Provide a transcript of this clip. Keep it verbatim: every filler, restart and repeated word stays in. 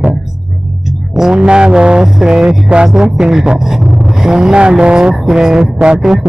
uno, dos, tres, cuatro, cinco. uno, dos, tres, cuatro, cinco.